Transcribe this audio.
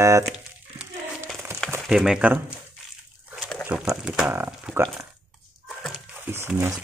Demaker. Coba kita buka isinya.